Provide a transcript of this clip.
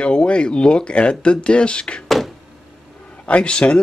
Look at the disc. I sent